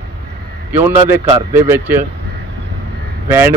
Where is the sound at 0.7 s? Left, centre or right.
Centre.